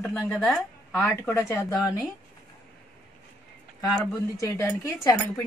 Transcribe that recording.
ఉంటున్నాం కదా, ఆర్ట్ కూడా చేద్దామని. కారబూంది చేయడానికి శనగపిండి.